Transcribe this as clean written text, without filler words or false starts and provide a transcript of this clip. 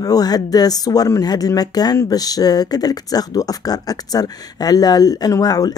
هاد الصور من هاد المكان باش كذلك تاخذوا أفكار أكثر على الأنواع.